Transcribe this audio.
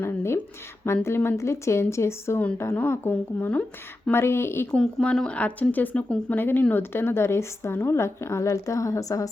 అండి. Monthly monthly change చేస్తూ ఉంటాను ఆ కుంకుమను. మరి ఈ కుంకుమను అర్చన చేసిన కుంకుమను అయితే నేను నుదుటన ధరిస్తాను. లలిత.